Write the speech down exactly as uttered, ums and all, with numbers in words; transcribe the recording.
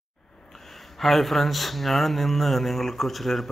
Hi friends, ഞാൻ ഇന്ന് നിങ്ങൾക്ക് ചെറിയൊരു.